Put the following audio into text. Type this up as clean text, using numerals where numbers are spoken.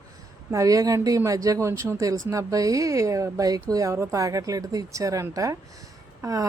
నవ్య కంటే ఈ మధ్య కొంచెం తెలిసిన అబ్బాయి బైక్ ఎవరో తాకట్లు ఎడితే ఇచ్చారంట.